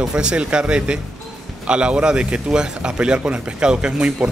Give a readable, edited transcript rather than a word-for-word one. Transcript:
Ofrece el carrete a la hora de que tú vas a pelear con el pescado, que es muy importante.